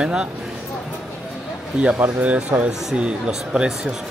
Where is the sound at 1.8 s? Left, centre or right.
Centre.